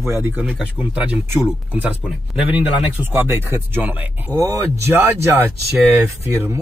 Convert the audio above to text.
Voi, adică nu e ca și cum tragem chiulul, cum s-ar spune. Revenind de la Nexus cu update, hăț, Johnule. O, Jaja, ce firmă.